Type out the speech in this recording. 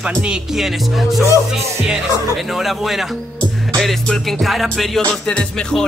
Ni quiénes son si tienes. Enhorabuena, eres tú el que encara periodos de desmejora.